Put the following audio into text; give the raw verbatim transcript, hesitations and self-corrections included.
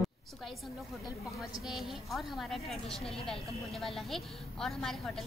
So guys, हम लोग hotel पहुंच गए हैं और हमारा ट्रेडिशनली welcome होने वाला है और हमारे होटल।